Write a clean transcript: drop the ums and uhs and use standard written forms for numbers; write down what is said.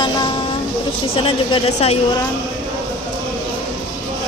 Terus di sana juga ada sayuran.